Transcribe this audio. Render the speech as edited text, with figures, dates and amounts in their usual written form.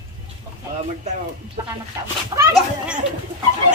Baka magtao. Baka magtao.